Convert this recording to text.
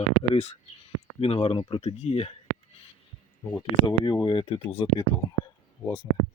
Рис, він гарно протидіє. От, і завоює титул за титулом. Власне.